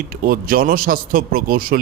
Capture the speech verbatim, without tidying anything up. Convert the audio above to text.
ও জনস্বাস্থ্য প্রকৌশলী।